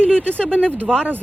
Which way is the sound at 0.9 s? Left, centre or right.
Centre.